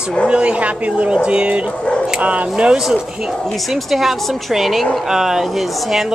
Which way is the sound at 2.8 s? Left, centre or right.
Centre.